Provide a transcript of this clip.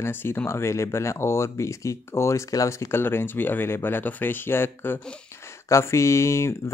हैं, serum available है और भी इसकी, और इसके अलावा इसकी कलर रेंज भी अवेलेबल है। तो फ्रेशिया एक काफ़ी।